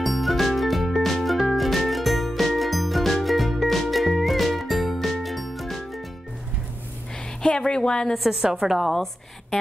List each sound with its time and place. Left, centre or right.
0.0 s music: centre
7.4 s a woman's voice: left
8.2 s a woman's voice: centre